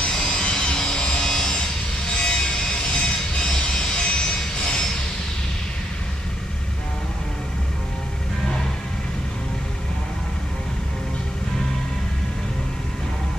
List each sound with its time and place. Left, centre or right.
0.0 s vehicle: centre
2.1 s music: centre
3.9 s vehicle: left